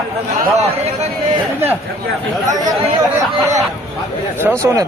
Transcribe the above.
600 ને.